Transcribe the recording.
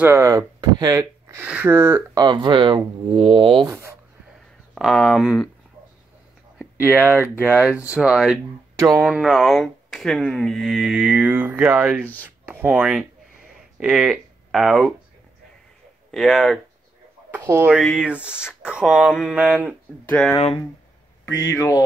A picture of a wolf. Yeah, guys, I don't know. Can you guys point it out? Yeah, please comment down below.